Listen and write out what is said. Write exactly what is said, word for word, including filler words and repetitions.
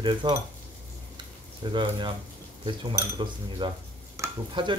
그래서 제가 그냥 대충 만들었습니다. 그 파절이.